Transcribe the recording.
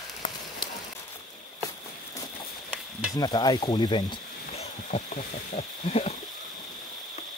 This is not a high cool event.